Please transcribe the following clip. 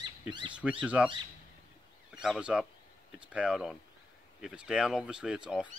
If the switch is up, the cover's up, it's powered on. If it's down, obviously it's off.